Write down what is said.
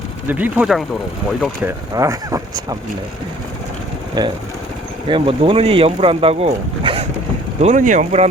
이제 비포장도로 뭐 이렇게. 아, 참네. 예. 그냥 뭐 노는이 염불한다고, 노는이 염불한다고.